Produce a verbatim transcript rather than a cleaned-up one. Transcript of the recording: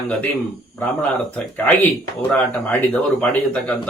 ಗತಿಂ, ಬ್ರಾಹ್ಮಣಾರ್ಥಕ್ಕಾಗಿ ಹೋರಾಟ ಮಾಡಿದವರು ಪಡೆಯತಕ್ಕಂಥ.